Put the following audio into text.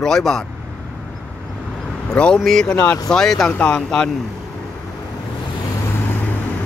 100 บาท เรามีขนาดไซส์ต่างๆกัน